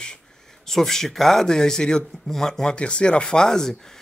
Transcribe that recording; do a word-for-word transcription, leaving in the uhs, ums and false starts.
Sofisticada, e aí seria uma, uma terceira fase.